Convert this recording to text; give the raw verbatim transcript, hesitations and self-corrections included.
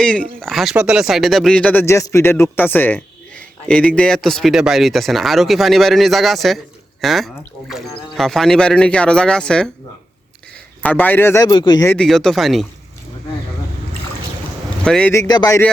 এই হাসপাতালের সাইডে দিয়ে ব্রিজটাতে যে স্পিডে ঢুকতাছে, এই দিক দিয়ে এত স্পিডে বাইরে হইতাছে না। আরও কি পানি বাইরে জায়গা আছে? হ্যাঁ হ্যাঁ, পানি বাইরে কি আরও জায়গা আছে? আর বাইরে যাই বই কই, সেই দিকেও তো পানি, এই দিক দিয়ে বাইরে।